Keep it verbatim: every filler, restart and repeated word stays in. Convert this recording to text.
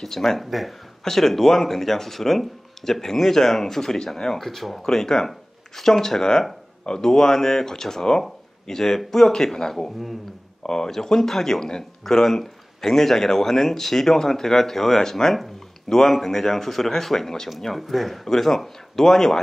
겠지만 네. 사실은 노안 백내장 수술은 이제 백내장 수술이잖아요. 그렇죠. 그러니까 수정체가 노안을 거쳐서 이제 뿌옇게 변하고 음. 어 이제 혼탁이 오는 그런 백내장이라고 하는 질병 상태가 되어야지만 음. 노안 백내장 수술을 할 수가 있는 것이거든요. 네. 그래서 노안이